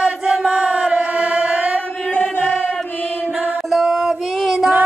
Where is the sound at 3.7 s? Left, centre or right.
Centre.